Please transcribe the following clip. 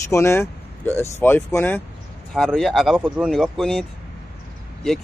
کنه یا S5 کنه. طراحی عقب خودرو رو نگاه کنید. یک.